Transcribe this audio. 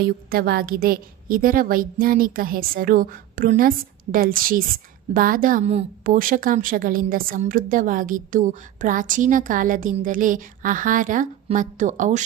ಉಪಯುಕ್ತವಾಗಿದೆ. ಇದರ ವೈಜ್ಞಾನಿಕ ಹೆಸರು ಪ್ರುನಸ್ ಡಲ್ಸಿಸ್. ಬಾದಾಮು ಪೋಷಕಾಂಶಗಳಿಂದ ಸಮೃದ್ಧವಾಗಿದ್ದು ಪ್ರಾಚೀನ ಕಾಲದಿಂದಲೇ ಆಹಾರ ಮತ್ತು.